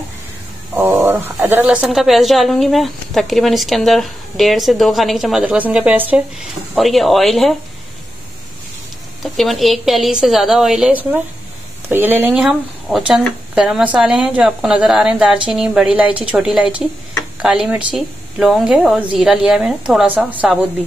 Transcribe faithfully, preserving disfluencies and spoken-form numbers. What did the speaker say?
और अदरक लहसुन का पेस्ट डालूंगी मैं, तकरीबन इसके अंदर डेढ़ से दो खाने के चम्मच अदरक लहसुन का पेस्ट है। और ये ऑयल है, तकरीबन एक प्याली से ज़्यादा ऑयल है इसमें, तो ये ले लेंगे हम। और चंद गरम मसाले हैं जो आपको नज़र आ रहे हैं, दालचीनी, बड़ी इलायची, छोटी इलायची, काली मिर्ची, लौंग है और ज़ीरा लिया है मैंने थोड़ा सा साबुत भी।